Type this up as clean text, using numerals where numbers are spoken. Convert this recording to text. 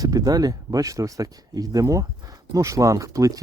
Далі, бачите, ось так йдемо. Ну, шланг плиті.